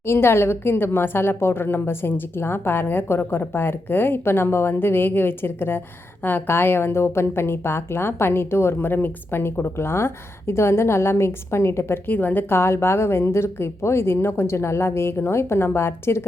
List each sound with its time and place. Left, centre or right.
0.0 s a woman's voice: left